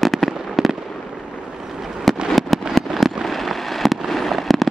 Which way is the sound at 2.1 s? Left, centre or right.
Centre.